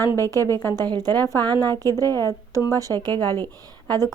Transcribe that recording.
ಬೇಕೇ ಬೇಕಂತ ಹೇಳ್ತಾರೆ. ಫ್ಯಾನ್ ಹಾಕಿದರೆ ತುಂಬ ಸೆಕೆ ಗಾಳಿ. ಅದಕ್ಕೆ.